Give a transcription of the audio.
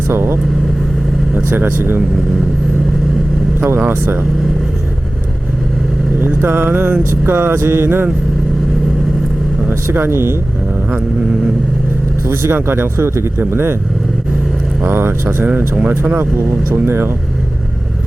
해서 제가 지금 타고 나왔어요. 일단은 집까지는 시간이 한 2시간가량 소요되기 때문에 자세는 정말 편하고 좋네요.